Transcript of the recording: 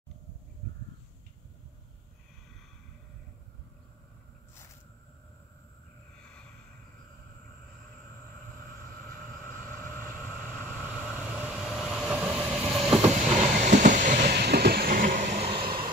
(no speech)